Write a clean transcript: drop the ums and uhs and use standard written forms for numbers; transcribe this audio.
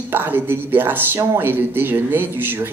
Par les délibérations et le déjeuner du jury.